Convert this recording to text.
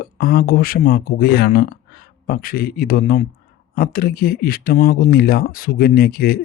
ആഘോഷമാക്കുകയാണ്. പക്ഷേ ഇതൊന്നും അത്രയ്ക്ക് ഇഷ്ടമാകുന്നില്ല സുകന്യയ്ക്ക്.